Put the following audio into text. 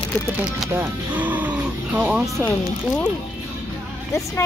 Get the back of that. How awesome. Ooh. This might.